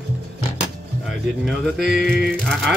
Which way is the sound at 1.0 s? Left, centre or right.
Centre.